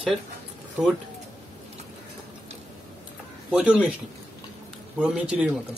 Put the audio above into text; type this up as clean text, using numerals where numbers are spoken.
Fruit প্রচুর মিষ্টি, পুরো মিচড়ির মতন।